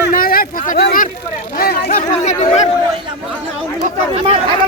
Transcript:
না, এই।